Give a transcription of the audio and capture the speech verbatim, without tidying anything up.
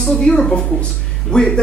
Of Europe, of course. We,